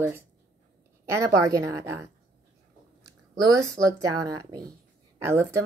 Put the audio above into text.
And a bargain at that. Louis looked down at me. I lifted